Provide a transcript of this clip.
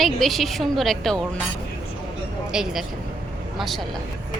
অনেক বেশি সুন্দর একটা ওড়না। এই যে দেখেন মাশাআল্লাহ।